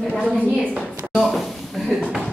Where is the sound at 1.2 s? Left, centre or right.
Centre.